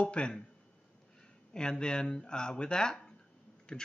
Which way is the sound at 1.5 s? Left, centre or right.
Centre.